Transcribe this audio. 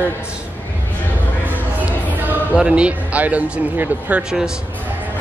A lot of neat items in here to purchase.